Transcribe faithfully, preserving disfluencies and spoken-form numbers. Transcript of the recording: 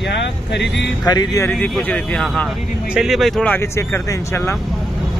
यहाँ खरीदी खरीदी खरीदी कुछ रहती है। हाँ हाँ चलिए भाई, थोड़ा आगे चेक करते हैं इंशाल्लाह।